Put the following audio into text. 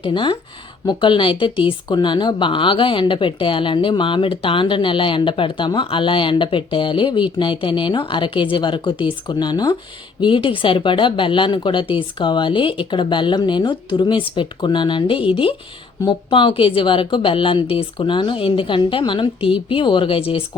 ముక్కలను అయితే తీసుకున్నాను. బాగా ఎండపెట్టేయాలండి. మామిడి తాండ్రని ఎలా ఎండ పెడతామో అలా ఎండ పెట్టేయాలి. వీటిని అయితే నేను అర కేజీ వరకు తీసుకున్నాను. వీటికి సరిపడా బెల్లాన్ని కూడా తీసుకోవాలి. ఇక్కడ బెల్లం నేను తురిమేసి పెట్టుకున్నానండి. ఇది 3/4 కేజీ వరకు బెల్లాన్ని తీసుకున్నాను. ఎందుకంటే మనం తీపి ఊరగాయ.